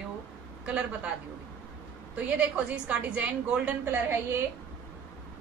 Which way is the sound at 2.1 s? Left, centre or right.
Centre.